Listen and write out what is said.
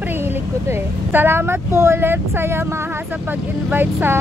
Hilig ko to eh. Salamat po ulit sa Yamaha sa pag-invite sa